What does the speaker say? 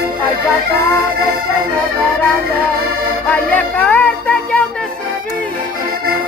Ai, já está, deixei na varanda, ai, a carta que eu te escrevi.